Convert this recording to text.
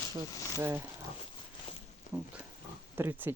Що це? Тут 30.